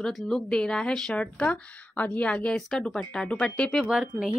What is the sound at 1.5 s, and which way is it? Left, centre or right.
Speech, left.